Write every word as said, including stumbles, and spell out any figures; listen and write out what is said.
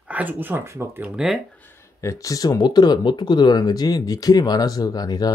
아주 우수한 피막 때문에 예, 질소가 못 들어가, 못 뚫고 들어가는 거지 니켈이 많아서가 아니라.